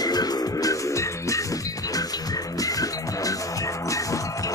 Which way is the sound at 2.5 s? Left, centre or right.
Left.